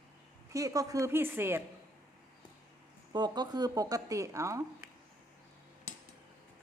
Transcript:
พี่ก็คือพิเศษ ปกก็คือปกติเอา